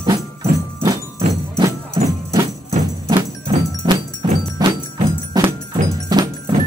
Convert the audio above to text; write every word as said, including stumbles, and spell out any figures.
(no speech)